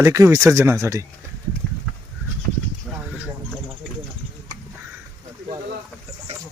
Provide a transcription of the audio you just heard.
की विसर्जनासाठी.